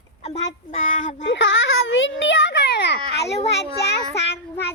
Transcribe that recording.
ভাত। ভিডিও করে না। আলু ভাজা, শাক ভাজা।